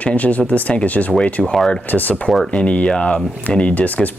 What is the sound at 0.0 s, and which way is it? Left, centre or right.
Speech, left.